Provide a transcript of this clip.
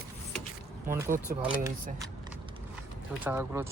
মনে তো হচ্ছে ভালোই হয়েছে। তো চাকাগুলো।